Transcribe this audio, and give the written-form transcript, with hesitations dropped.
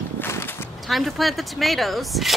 Time to plant the tomatoes.